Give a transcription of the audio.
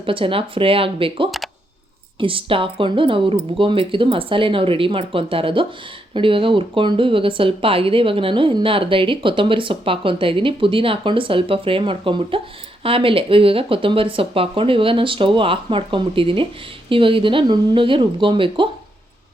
ಚೆನ್ನಾಗಿ ಫ್ರೈ ಆಗಬೇಕು. ಇಷ್ಟು ಹಾಕ್ಕೊಂಡು ನಾವು ರುಬ್ಕೊಬೇಕಿದು ಮಸಾಲೆ ನಾವು ರೆಡಿ ಮಾಡ್ಕೊತಾ ಇರೋದು. ನೋಡಿ, ಇವಾಗ ಹುರ್ಕೊಂಡು ಇವಾಗ ಸ್ವಲ್ಪ ಆಗಿದೆ. ಇವಾಗ ನಾನು ಇನ್ನೂ ಅರ್ಧ ಇಡೀ ಕೊತ್ತಂಬರಿ ಸೊಪ್ಪು ಹಾಕ್ಕೊತಾ ಇದ್ದೀನಿ. ಪುದೀನ ಹಾಕ್ಕೊಂಡು ಸ್ವಲ್ಪ ಫ್ರೈ ಮಾಡ್ಕೊಂಬಿಟ್ಟು ಆಮೇಲೆ ಇವಾಗ ಕೊತ್ತಂಬರಿ ಸೊಪ್ಪು ಹಾಕ್ಕೊಂಡು ಇವಾಗ ನಾನು ಸ್ಟವ್ ಆಫ್ ಮಾಡ್ಕೊಂಬಿಟ್ಟಿದ್ದೀನಿ. ಇವಾಗ ಇದನ್ನು ನುಣ್ಣಗೆ ರುಬ್ಕೊಬೇಕು.